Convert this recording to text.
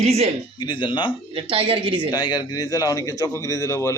Grizzle. Grizzle না? এটা tiger grizzle. Tiger grizzle, অনেকে চকো গ্রিজেলও বলে।